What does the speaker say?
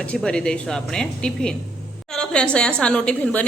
પછી ભરી દઈશું આપણે ટિફિન. ચાલો ફ્રેન્ડ્સ, અહીંયા સાનું ટિફિન બની.